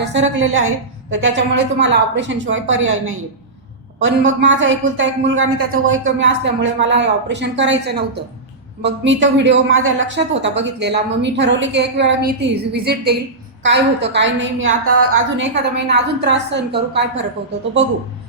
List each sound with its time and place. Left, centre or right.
0.0 s speech: right